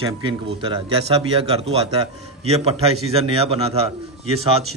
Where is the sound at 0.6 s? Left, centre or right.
Centre.